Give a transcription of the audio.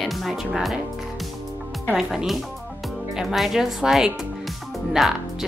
Am I dramatic? Am I funny? Am I just like, nah, just